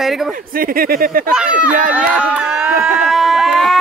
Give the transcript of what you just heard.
Erika. Sí. Ya, ya.